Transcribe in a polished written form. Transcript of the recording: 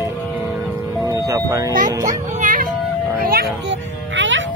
Ini siapa nih? Ayah. Ayah.